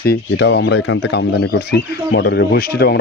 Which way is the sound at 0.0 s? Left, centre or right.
Left.